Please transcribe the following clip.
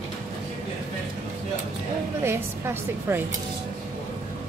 All of this plastic free.